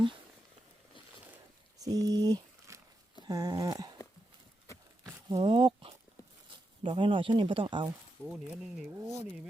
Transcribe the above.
สี่ ห้า หก ดอกน้อยๆ ช่วงนี้บ่ต้องเอา โอ้ นี่อันหนึ่งนี่ โอ้ นี่แ